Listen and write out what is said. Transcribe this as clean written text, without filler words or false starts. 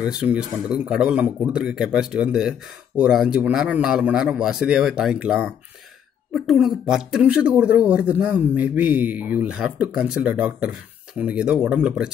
Rest room use பண்ணுறதுக்கும் கடவுள் நமக்கு கொடுத்துருக்க கெப்பாசிட்டி வந்து ஒரு 5 மணி நேரம் 4 மணி நேரம் வசதியாகவே தாங்கிக்கலாம். பட் உனக்கு 10 நிமிஷத்துக்கு ஒரு தடவை வருதுன்னா maybe you will have to consult a doctor. உனக்கு ஏதோ உடம்புல பிரச்சனை.